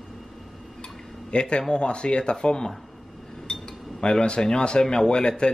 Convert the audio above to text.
Este mojo así, de esta forma, me lo enseñó a hacer mi abuela Esther.